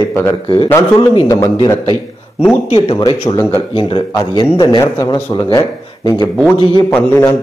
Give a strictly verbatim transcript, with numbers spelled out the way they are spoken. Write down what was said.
கிடைப்பதற்கு நான் சொல்லும் இந்த மந்திரத்தை நூத்தி எட்டு முறை சொல்லுங்கள் இன்று. அது எந்த நேரத்தை வேணா சொல்லுங்க. நீங்க பூஜையே பண்ணலினால்.